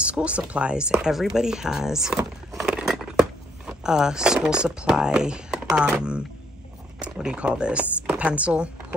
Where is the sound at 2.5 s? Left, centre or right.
Centre.